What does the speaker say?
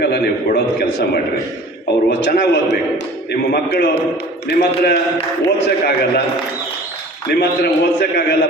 ನೀವು ಕೊಡೋದು ಕೆಲಸ ಮಾಡಿರಿ. ಅವರು ಚೆನ್ನಾಗಿ ಓದಬೇಕು. ನಿಮ್ಮ ಮಕ್ಕಳು ನಿಮ್ಮ ಹತ್ರ ಓದ್ಸೋಕ್ಕಾಗಲ್ಲ, ನಿಮ್ಮ ಹತ್ರ ಓದ್ಸೋಕ್ಕಾಗಲ್ಲ.